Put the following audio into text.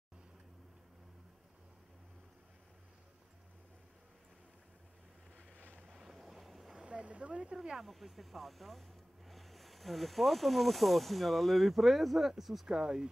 Belle, dove le troviamo queste foto? Le foto non lo so, signora, le riprese su Sky.